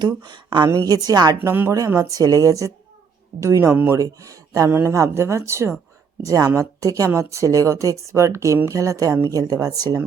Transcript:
আমি গেছি 8 নম্বরে, আমার ছেলে গেছে 2 নম্বরে। তার মানে ভাবতে পারছো যে আমার থেকে আমার ছেলে কত এক্সপার্ট গেম খেলাতে, আমি খেলতে পারছিলাম।